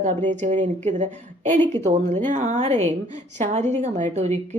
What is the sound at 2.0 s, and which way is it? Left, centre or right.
A woman's voice, right.